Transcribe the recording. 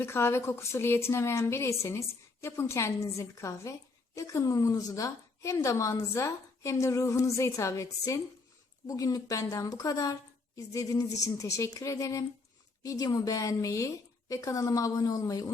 Bir kahve kokusuyla yetinemeyen biriyseniz yapın kendinize bir kahve. Yakın mumunuzu da hem damağınıza hem de ruhunuza hitap etsin. Bugünlük benden bu kadar. İzlediğiniz için teşekkür ederim. Videomu beğenmeyi ve kanalıma abone olmayı